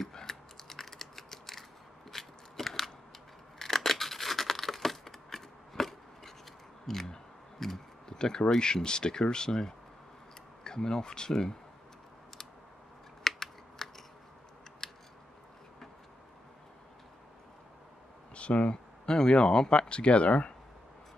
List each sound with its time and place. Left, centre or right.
0.1 s typing: centre
2.0 s biting: centre
3.5 s scissors: centre
6.9 s a sound: centre
7.6 s speech: centre
13.2 s computer keyboard: centre
14.8 s scissors: centre
18.3 s speech: left
19.0 s speech: centre